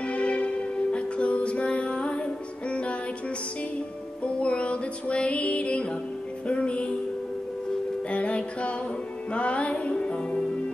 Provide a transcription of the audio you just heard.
I close my eyes and I can see a world that's waiting up for me that I call my own.